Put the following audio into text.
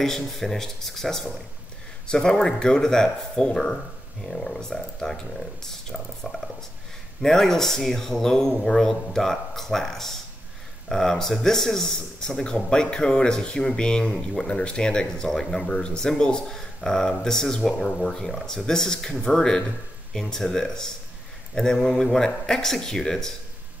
Finished successfully. So if I were to go to that folder, and where was that? Documents, Java files. Now you'll see hello world.class. So this is something called bytecode. As a human being, you wouldn't understand it because it's all like numbers and symbols. This is what we're working on. So this is converted into this. And then when we want to execute it,